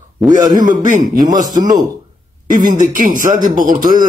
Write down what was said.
We are human being, you must know. Even the king, islaantii boqortooyada.